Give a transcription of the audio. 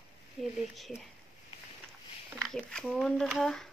ये देखिए, ये फ़ोन रहा।